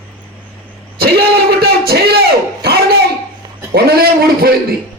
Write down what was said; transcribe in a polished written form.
చెయ్యాలనుకుంటావు, చేయలేవు. కారణం ఉన్నదే ఊడిపోయింది.